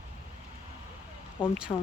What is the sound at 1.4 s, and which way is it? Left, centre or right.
Speech, centre.